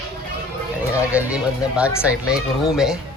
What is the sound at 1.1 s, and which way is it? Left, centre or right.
Speech, centre.